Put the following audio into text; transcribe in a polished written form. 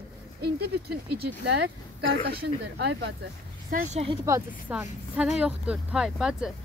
İndi bütün igidlər qardaşındır, ay bacı. Sən şəhid bacısan, sənə yoxdur tay bacı.